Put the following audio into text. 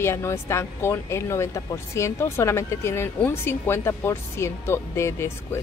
No están con el 90%, solamente tienen un 50% de descuento.